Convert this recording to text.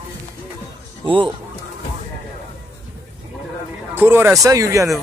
U ko'raverasiz yurgani.